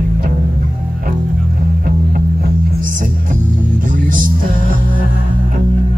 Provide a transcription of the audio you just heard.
Se pyydystää.